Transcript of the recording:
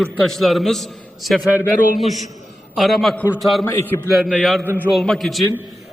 Yurttaşlarımız seferber olmuş, arama kurtarma ekiplerine yardımcı olmak için.